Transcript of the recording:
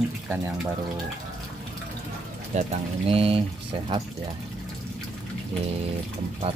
Ikan yang baru datang ini sehat ya, di tempat.